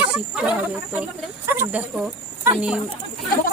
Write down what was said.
শিখতে হবে। তো দেখো মানে।